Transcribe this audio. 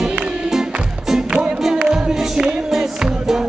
Si può piena vicino.